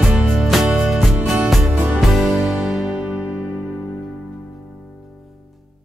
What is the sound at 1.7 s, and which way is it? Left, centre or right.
Music, right.